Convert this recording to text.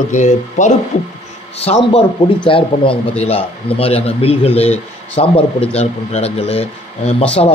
பருப்பு சாம்பார் பொடி தயார் பண்ணுவாங்க பார்த்தீங்களா, இந்த மாதிரியான மில்கள், சாம்பார் பொடி தயார் பண்ணுற இடங்கள், மசாலா.